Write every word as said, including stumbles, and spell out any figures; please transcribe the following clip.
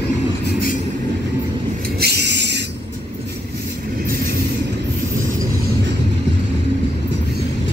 (no speech)